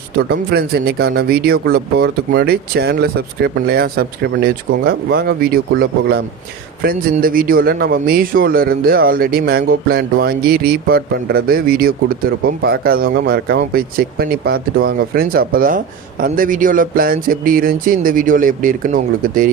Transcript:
தோட்டம். ஃப்ரெண்ட்ஸ், இன்றைக்கான வீடியோக்குள்ளே போகிறதுக்கு முன்னாடி சேனலை சப்ஸ்கிரைப் பண்ணலையா? சப்ஸ்கிரைப் பண்ணி வச்சுக்கோங்க. வாங்க வீடியோக்குள்ளே போகலாம். ஃப்ரெண்ட்ஸ், இந்த வீடியோவில் நம்ம மீஷோலேருந்து already mango plant வாங்கி ரீபாட் பண்ணுறது வீடியோ கொடுத்துருப்போம். பார்க்காதவங்க மறக்காமல் போய் செக் பண்ணி பார்த்துட்டு வாங்க ஃப்ரெண்ட்ஸ். அப்போ தான் அந்த வீடியோவில் பிளான்ஸ் எப்படி இருந்துச்சு, இந்த வீடியோவில் எப்படி இருக்குன்னு உங்களுக்கு தெரியும்.